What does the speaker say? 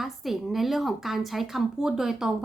ศิลป์ในเรื่องของการใช้คำพูดโดยตรง